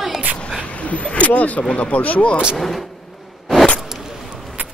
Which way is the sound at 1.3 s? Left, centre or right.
Left.